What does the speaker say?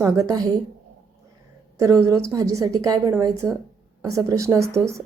स्वागत आहे. तर रोज रोज भाजीसाठी काय बनवायचं असा प्रश्न असतोच.